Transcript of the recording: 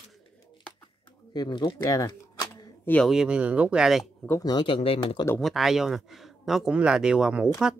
Khi mình rút ra nè, ví dụ như mình rút ra đi, rút nửa chừng đi, mình có đụng cái tay vô nè, nó cũng là đều mũ hết.